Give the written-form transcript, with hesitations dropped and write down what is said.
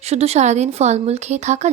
শুধু সারাদিন ফলমূল খেয়ে থাকা।